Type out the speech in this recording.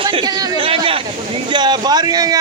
ஏங்க, இங்க பாருங்க.